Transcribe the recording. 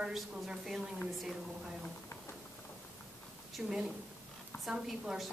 Charter schools are failing in the state of Ohio. Too many. Some people are